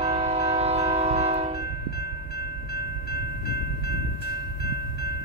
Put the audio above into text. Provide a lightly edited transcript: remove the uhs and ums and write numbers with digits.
(no speech)